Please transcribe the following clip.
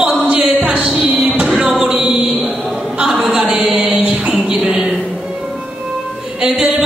언제 다시 불러보리 아르갈의 향기를. 에델.